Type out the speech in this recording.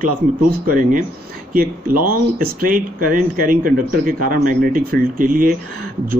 class में proof करेंगे कि एक long straight current carrying conductor के कारण मैग्नेटिक फील्ड के लिए जो